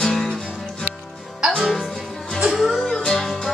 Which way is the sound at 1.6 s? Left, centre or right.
Centre.